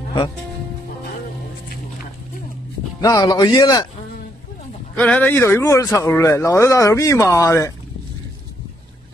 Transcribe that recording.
啊，那老些了，刚才那一走一过就瞅出来，老子大头密麻的。